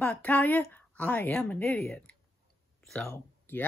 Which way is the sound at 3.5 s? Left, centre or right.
Left.